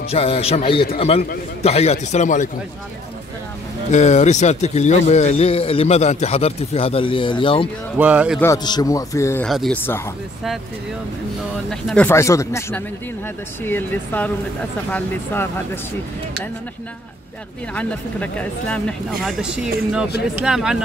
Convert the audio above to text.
شمعية أمل. تحياتي، السلام عليكم. رسالتك اليوم، لماذا أنت حضرتي في هذا اليوم وإضاءة الشموع في هذه الساحة؟ رسالتي اليوم إنه نحن ارفعي صوتك. نحن من دين هذا الشيء اللي صار، ونتأسف على اللي صار هذا الشيء، لأنه نحن اخذين عنا فكرة كإسلام نحن، وهذا الشيء إنه بالإسلام عنا.